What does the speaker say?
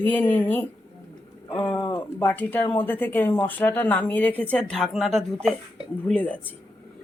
ধুয়ে নিইনি, বাটিটার মধ্যে থেকে আমি মশলাটা নামিয়ে রেখেছি আর ঢাকনাটা ধুতে ভুলে গেছি।